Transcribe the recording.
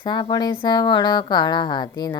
सापडे सवड काळा हाती.